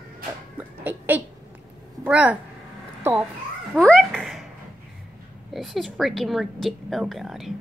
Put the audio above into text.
Hey, bruh. What the frick? This is freaking ridiculous. Oh, God.